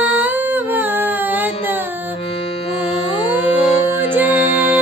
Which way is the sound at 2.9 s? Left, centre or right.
Left.